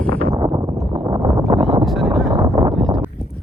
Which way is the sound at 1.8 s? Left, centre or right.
Centre.